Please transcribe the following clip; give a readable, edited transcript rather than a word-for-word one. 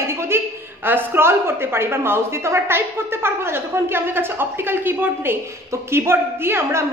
এদিক ওদিক স্ক্রল করতে পারি। এবার মাউস দিয়ে তো আমরা টাইপ করতে পারবো না যতক্ষণ কি আমাদের কাছে অপটিক্যাল কিবোর্ড নেই। তো কিবোর্ড দিয়ে আমরা